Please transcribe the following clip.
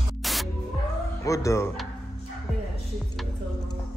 What dog? They got shit to your.